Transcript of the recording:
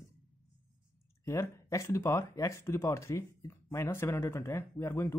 Here x to the power 3 minus 729, we are going to